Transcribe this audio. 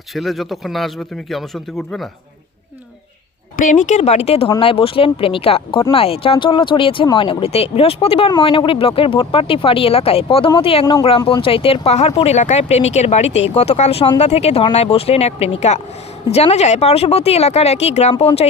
ছেলে যতক্ষণ না আসবে তুমি কি অনশন থেকে উঠবে না? প্রেমিকের বাড়িতে ধর্নায় বসলেন প্রেমিকা। ঘটনায় চাঞ্চল্য ছড়িয়েছে ময়নাগুড়িতে। বৃহস্পতিবার ময়নাগুড়ি ব্লকের ভোটপট্টি ফাঁড়ি এলাকায় পদমতি ১ নং গ্রাম পঞ্চায়েতের পাহাড়পুর এলাকায় প্রেমিকের বাড়িতে গতকাল সন্ধ্যা থেকে ধর্নায় বসলেন এক প্রেমিকা। জানা যায়, পার্শ্ববর্তী এলাকার একই গ্রাম পঞ্চায়েত।